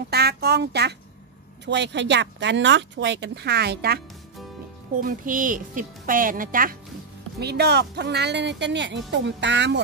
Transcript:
ตากล้องจ้ะ ช่วยขยับกันเนาะช่วยกันถ่ายจ้ะ พุ่มที่18นะจ๊ะ มีดอกทั้งนั้นเลยนะจ๊ะเนี่ยนี่ตุ่มตาหมด